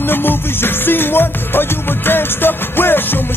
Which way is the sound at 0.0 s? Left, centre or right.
Left.